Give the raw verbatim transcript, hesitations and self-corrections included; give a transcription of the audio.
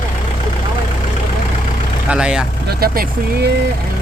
อะไรอ่ะ เดี๋ยวจะไปฟรี